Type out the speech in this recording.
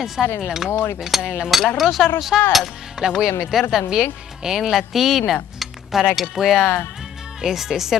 Pensar en el amor y pensar en el amor. Las rosas rosadas las voy a meter también en la tina para que pueda ser.